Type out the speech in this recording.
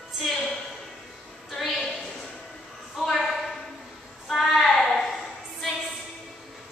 2, 3, 4, 5, 6.